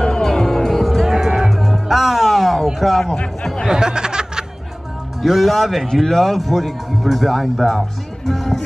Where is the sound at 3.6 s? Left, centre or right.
Centre.